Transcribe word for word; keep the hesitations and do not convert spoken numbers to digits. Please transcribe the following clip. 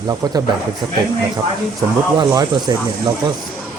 เราก็จะแบ่งเป็น step นะครับ สมมุติว่า ร้อยเปอร์เซ็นต์เนี่ยเราก็